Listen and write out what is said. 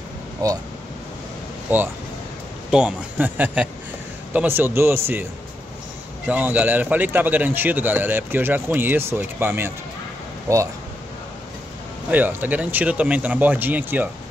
Ó. Ó. Toma. Toma seu doce. Então, galera, falei que tava garantido, galera, é porque eu já conheço o equipamento. Ó. Aí, ó, tá garantido também, tá na bordinha aqui, ó.